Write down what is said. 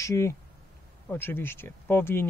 Oczywiście powinien.